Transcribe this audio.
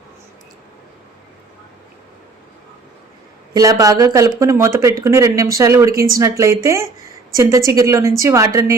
ఇలా బాగా కలుపుకుని మూత పెట్టుకుని 2 నిమిషాలు ఉడికించినట్లయితే చింత చిగురులో నుంచి వాటర్.